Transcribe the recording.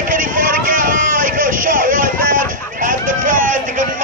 Can he find a get? Oh, he got shut right down. And the plan.